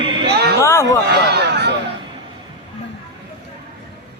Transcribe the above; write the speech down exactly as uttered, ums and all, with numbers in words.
আল্লাহু আকবার।